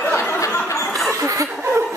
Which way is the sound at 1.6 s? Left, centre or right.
Right.